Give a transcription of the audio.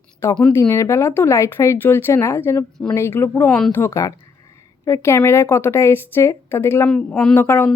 তখন দিনের বেলা তো লাইট ফাইট জ্বলছে না, যেন মানে এগুলো পুরো অন্ধকার। এবার ক্যামেরায় কতটা এসছে তা দেখলাম অন্ধকার।